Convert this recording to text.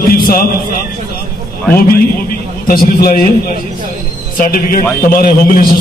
लतीफ साहब वो भी तशरीफ लाइए। सर्टिफिकेट हमारे होम मिनिस्टर।